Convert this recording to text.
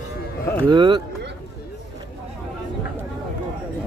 Good.